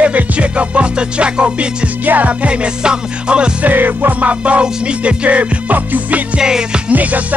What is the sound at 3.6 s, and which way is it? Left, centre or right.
Music, right.